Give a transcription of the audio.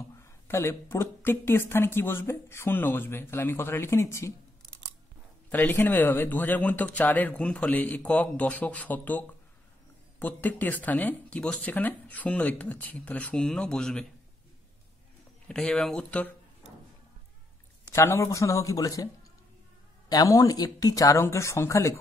তাহলে প্রত্যেকটি স্থানে কি বসবে? শূন্য বসবে। তাহলে আমি কথাটা লিখে নিচ্ছি। তাহলে লিখে নেবে এভাবে, 2000 গুণিতক 4-এর গুণফলে একক, দশক, শতক প্রত্যেকটি স্থানে কি বসছে? এখানে শূন্য দেখতে পাচ্ছি, তাহলে শূন্য বসবে। এটা হবে আমার উত্তর। 4 নম্বর প্রশ্ন দেখো কি বলেছে, এমন একটি 4 অঙ্কের সংখ্যা লেখো।